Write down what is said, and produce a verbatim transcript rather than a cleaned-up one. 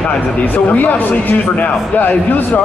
Kinds of these. They're So we actually use for now. Yeah, if you listen to our